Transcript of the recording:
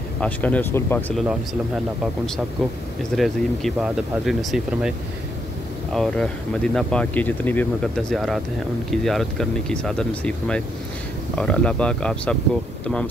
आशिकान रसूल पाक सल्लल्लाहु अलैहि वसल्लम है, अल्लाह पाक उन सबको इस दर अज़ीम की बाद हाज़िरी नसीब फरमाए और मदीना पाक की जितनी भी मुक़द्दस ज़ियारात हैं उनकी ज़ियारत करने की सादत नसीब फरमाए। और अल्लाह पाक आप सबको तमाम।